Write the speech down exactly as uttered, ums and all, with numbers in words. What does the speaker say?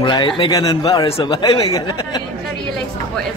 Right? May ganun ba? Or sabay? May ganun? Na-realize ko po is.